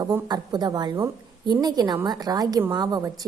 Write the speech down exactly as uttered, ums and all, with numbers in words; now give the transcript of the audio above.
அற்புத வாழ்வும். இன்றைக்கி நம்ம ராகி மாவை வச்சு.